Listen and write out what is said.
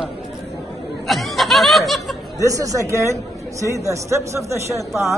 Okay. This is again, see the steps of the shaitan.